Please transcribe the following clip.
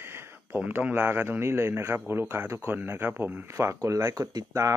ผมต้องลากันตรงนี้เลยนะครับคุณลูกค้าทุกคนนะครับผมฝากกดไลค์กดติดตาม